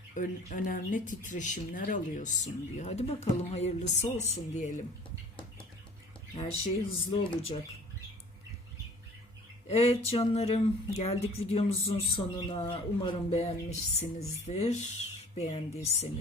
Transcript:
Önemli titreşimler alıyorsun diyor. Hadi bakalım, hayırlısı olsun diyelim. Her şey hızlı olacak. Evet canlarım, geldik videomuzun sonuna. Umarım beğenmişsinizdir. Beğendiyseniz.